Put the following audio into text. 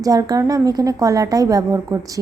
যার কারণে আমি এখানে কলাটাই ব্যবহার করছি।